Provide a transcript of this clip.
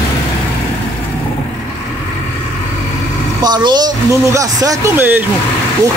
Parou no lugar certo mesmo.